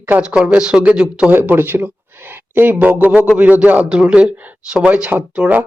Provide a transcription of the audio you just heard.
কাজকর্মের সঙ্গে যুক্ত হয়ে পড়েছিল। এই বঙ্গভঙ্গ বিরোধী আন্দোলনের সময় ছাত্ররা।